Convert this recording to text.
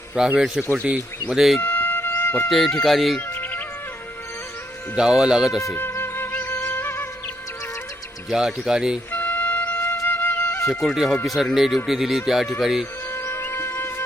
Private सिक्युरिटीमध्ये प्रत्येक ठिकाणी जावं लागत असे. ज्या ठिकाणी सिक्युरिटी ऑफिसरने ड्युटी दिली त्या ठिकाणी.